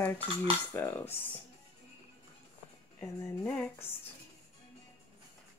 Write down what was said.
Decided to use those. And then next,